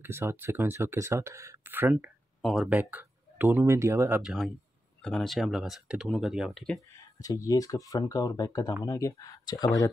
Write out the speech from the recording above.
के साथ, sequence work के साथ, फ्रंट और बैक दोनों में दिया हुआ है, आप जहाँ लगाना चाहें आप लगा सकते हैं, दोनों का दिया हुआ, ठीक है। अच्छा, ये इसका फ्रंट का और बैक का दामन आ गया। अच्छा, अब आ जाते।